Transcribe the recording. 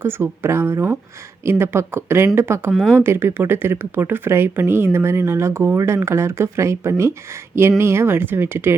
சூப்பராக வரும். இந்த பக்கம் ரெண்டு பக்கமும் திருப்பி போட்டு திருப்பி போட்டு ஃப்ரை பண்ணி இந்த மாதிரி நல்லா கோல்டன் கலருக்கு ஃப்ரை பண்ணி எண்ணெயை வடித்து விட்டுட்டு.